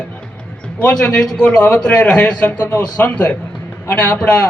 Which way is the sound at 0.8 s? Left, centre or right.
Centre.